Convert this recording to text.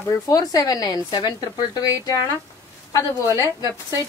447972228 ആണ്. അതുപോലെ വെബ്സൈറ്റ്.